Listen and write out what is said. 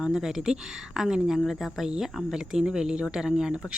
എന്ന് കരുതി അങ്ങനെ ഞങ്ങളിതാ പയ്യെ അമ്പലത്തിൽ നിന്ന് വെളിയിലോട്ട് ഇറങ്ങുകയാണ്. പക്ഷേ.